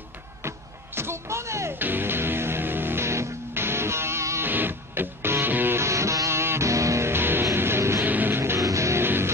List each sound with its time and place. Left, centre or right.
0.4 s music: right
1.8 s music: right
4.5 s music: right
5.8 s music: right
7.1 s music: right
8.0 s music: right
8.5 s music: right
9.0 s music: right